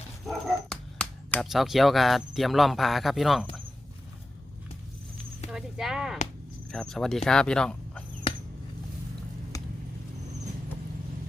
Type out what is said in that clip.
ครับสาวเขียวก็เตรียมล้อมผาครับพี่น้อง สวัสดีจ้า ครับสวัสดีครับพี่น้อง